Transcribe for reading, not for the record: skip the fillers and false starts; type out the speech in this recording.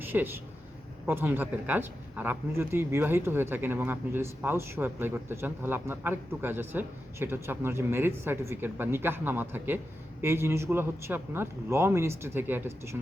শেষ প্রথম ধাপের কাজ। আর আপনি যদি বিবাহিত হয়ে থাকেন এবং আপনি যদি স্পাউস সহ অ্যাপ্লাই করতে চান, তাহলে আপনার আরেকটু কাজ আছে। সেটা হচ্ছে আপনার যে ম্যারেজ সার্টিফিকেট বা নিকাহনামা থাকে, এই জিনিসগুলো হচ্ছে আপনার ল মিনিস্ট্রি থেকে অ্যাটেস্টেশন।